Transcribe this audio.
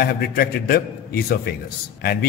I have retracted the esophagus and we